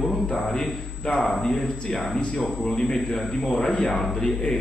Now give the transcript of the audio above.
Volontari da diversi anni si occupano di mettere a dimora gli alberi e